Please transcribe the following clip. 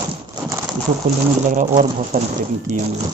इसको खोलने में मुझे लग रहा है और बहुत सारी चीज़ें की होंगी।